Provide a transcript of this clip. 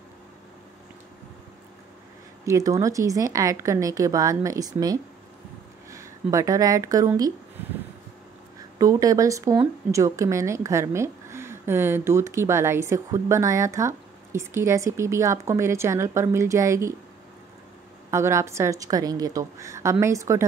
ये दोनों चीज़ें ऐड करने के बाद मैं इसमें बटर ऐड करूँगी 2 टेबलस्पून, जो कि मैंने घर में दूध की बालाई से ख़ुद बनाया था। इसकी रेसिपी भी आपको मेरे चैनल पर मिल जाएगी अगर आप सर्च करेंगे तो। अब मैं इसको